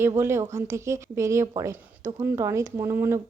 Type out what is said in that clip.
এ বলে ওখান থেকে বেরিয়ে পড়ে। তখন রনিত মনে মনে।